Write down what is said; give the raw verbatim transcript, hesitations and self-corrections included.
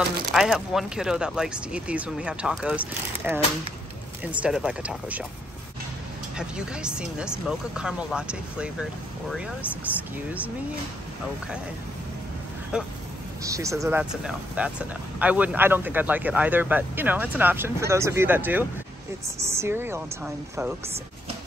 Um, I have one kiddo that likes to eat these when we have tacos and instead of like a taco shell. Have you guys seen this mocha caramel latte flavored Oreos? Excuse me? Okay. Oh, she says, oh, that's a no. That's a no. I wouldn't, I don't think I'd like it either, but you know, it's an option for those of you that do. It's cereal time, folks.